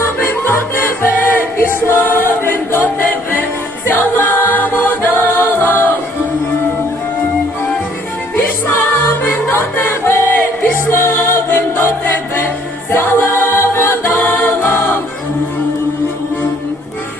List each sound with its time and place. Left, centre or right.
0.0 s music: left
3.8 s music: left
8.4 s music: left
12.9 s choir: left